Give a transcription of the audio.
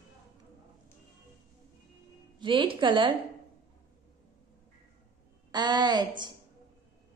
Red color, H.